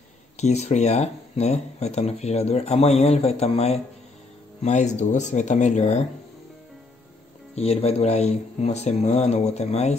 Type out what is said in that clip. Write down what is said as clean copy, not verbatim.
Que esfriar, né? Vai estar no refrigerador. Amanhã ele vai estar mais doce, vai estar melhor. E ele vai durar aí uma semana ou até mais.